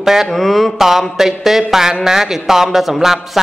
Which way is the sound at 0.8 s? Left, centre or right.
Centre.